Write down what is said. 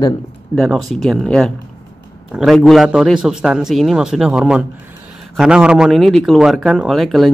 Dan oksigen ya. Regulatory substansi ini maksudnya hormon. Karena hormon ini dikeluarkan oleh kelenjar.